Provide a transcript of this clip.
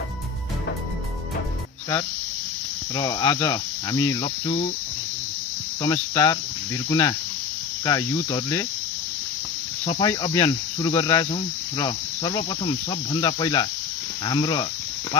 नमस्कार। र आज हामी लप्चू तमेसटार भिरकुनाका युथहरूले सफाई अभियान सुरु गरिरहेछौँ र सर्वप्रथम सबभन्दा पहिला हाम्रो।